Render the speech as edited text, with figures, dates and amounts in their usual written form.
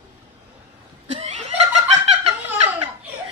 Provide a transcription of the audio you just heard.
(no speech)